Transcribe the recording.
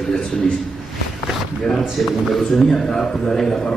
Gli azionisti. Grazie comunque Rosania, darei la parola.